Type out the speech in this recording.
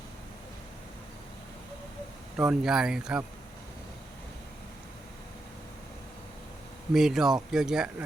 ต้นใหญ่ครับ มีดอกเยอะแยะเลย